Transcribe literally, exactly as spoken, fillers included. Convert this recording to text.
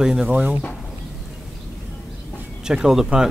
Clean of oil. Check all the pipes.